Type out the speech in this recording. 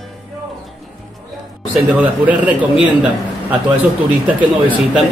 Sendero de Apure recomienda a todos esos turistas que nos visitan.